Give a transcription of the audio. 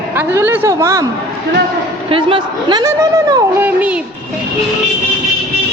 আসো, চলে এসো মাম, চলে আসো। ক্রিসমাস, না না না না না, ওগুলো এমনি।